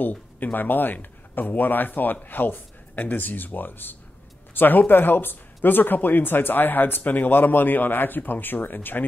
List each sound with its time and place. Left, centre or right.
0.0 s speech: left